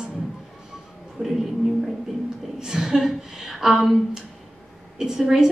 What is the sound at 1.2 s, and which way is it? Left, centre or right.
Speech, right.